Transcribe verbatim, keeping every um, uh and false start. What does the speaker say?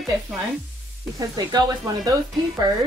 This one, because they go with one of those papers.